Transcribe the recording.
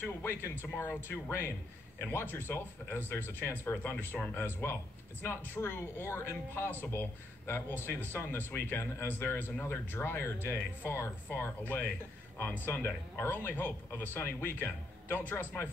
To awaken tomorrow to rain. And watch yourself, as there's a chance for a thunderstorm as well. It's not true or impossible that we'll see the sun this weekend, as there is another drier day far, far away on Sunday. Our only hope of a sunny weekend. Don't trust my